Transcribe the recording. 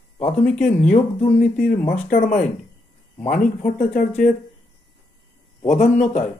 প্রাথমিকের নিয়োগ দুর্নীতির মাস্টারমাইন্ড মানিক ভট্টাচার্যের বদান্যতায়।